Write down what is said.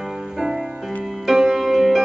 (no speech)